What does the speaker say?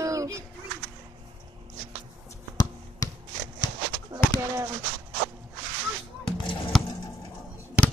Look at him.